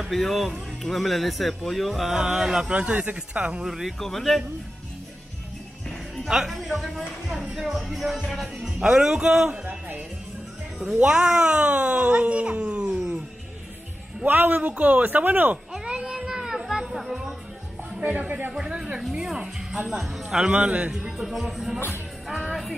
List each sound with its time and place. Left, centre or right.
0.0 s speech: centre
2.7 s speech: right
3.6 s speech: centre
4.0 s speech: centre
6.2 s speech: centre
6.5 s speech: centre
9.5 s music: right
11.0 s speech: right
14.2 s speech: right
15.7 s child singing: centre
16.9 s music: centre
18.0 s speech: right
18.5 s speech: centre
21.0 s speech: centre